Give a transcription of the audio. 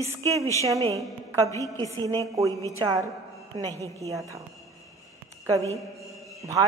इसके विषय में कभी किसी ने कोई विचार नहीं किया था। कवि।